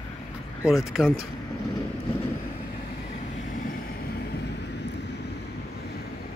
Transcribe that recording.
Pored kantu.